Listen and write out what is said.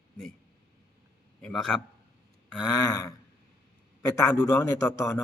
นี่ เห็นไหมครับ ไปตามดูน้องในตอตอเนาะ.